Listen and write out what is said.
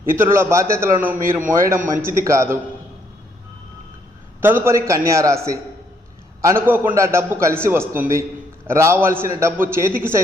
ఇతరుల బాధ్యతలను మీరు మోయడం మంచిది కాదు. తదుపరి కన్యారాశి. అనుకోకుండా డబ్బు కలిసి వస్తుంది. రావాల్సిన డబ్బు చేతికి.